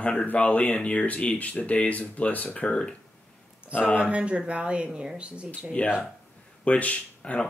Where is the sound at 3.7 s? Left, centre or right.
Left.